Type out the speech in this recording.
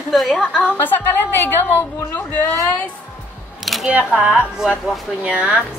Tuh ya ampun. Masa kalian tega mau bunuh, guys? Thank you ya, Kak, buat waktunya.